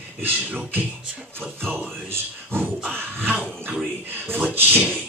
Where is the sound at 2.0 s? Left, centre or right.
Right.